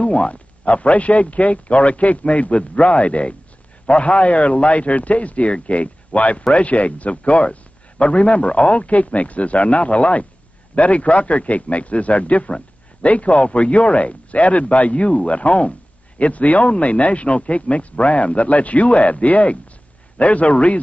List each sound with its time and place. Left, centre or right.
0.0 s speech: left